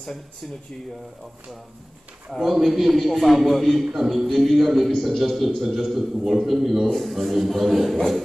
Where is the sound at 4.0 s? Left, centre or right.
Centre.